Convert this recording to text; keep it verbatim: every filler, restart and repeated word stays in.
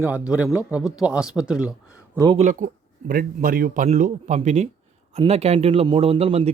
ఆధ్వర్యంలో ప్రభుత్వ ఆసుపత్రిలో రోగులకు బ్రెడ్ మరియు పండ్లు పంపిణీ, అన్న క్యాంటీన్లో మూడు వందల మంది.